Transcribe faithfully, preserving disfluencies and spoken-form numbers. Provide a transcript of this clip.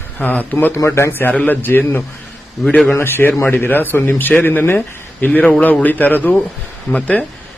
ಆ, ತುಂಬಾ ತುಂಬಾ thanks ಯಾರೆಲ್ಲ ಜೇನು ವಿಡಿಯೋಗಳನ್ನ ಶೇರ್ ಮಾಡಿದೀರಾ. ಸೊ ನಿಮ್ ಶೇರ್ ಇಂದನೇ ಇಲ್ಲಿರೋ ಹುಳ ಉಳಿತಾ ಇರೋದು ಮತ್ತೆ.